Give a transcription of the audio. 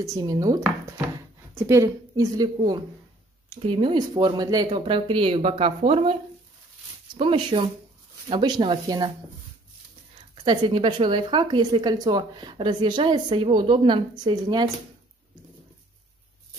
Минут. Теперь извлеку кремю из формы. Для этого прогрею бока формы с помощью обычного фена. Кстати, небольшой лайфхак: если кольцо разъезжается, его удобно соединять.